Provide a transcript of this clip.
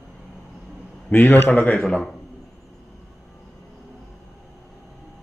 May ilaw talaga, ito lang.